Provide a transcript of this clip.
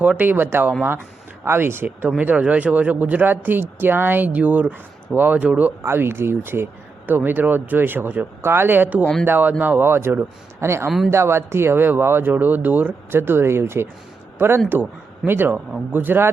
ખોટી બતાવવામાં આવી છે. તો મિત્રો, જોઈ શકો છો, ગુજરાતથી ક્યાંય દૂર વાવાઝોડું આવી ગયું છે. તો મિત્રો, જોઈ શકો છો, કાલે હતું અમદાવાદમાં વાવાઝોડું અને અમદાવાદથી હવે વાવાઝોડું દૂર જતું રહ્યું છે. પરંતુ મિત્રો, ગુજરાત.